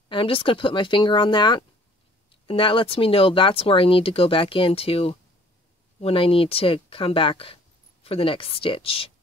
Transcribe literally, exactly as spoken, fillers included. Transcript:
And I'm just gonna put my finger on that, and that lets me know that's where I need to go back into when I need to come back for the next stitch.